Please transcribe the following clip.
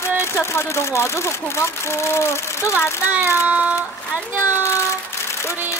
오늘 진짜 다들 너무 와줘서 고맙고 또 만나요. 안녕. 우리.